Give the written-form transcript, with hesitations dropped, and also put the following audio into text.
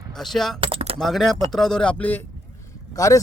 अशा मागण्या पत्राद्वारे आपली कार्य.